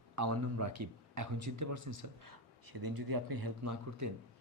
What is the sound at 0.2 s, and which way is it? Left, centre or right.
Speech, right.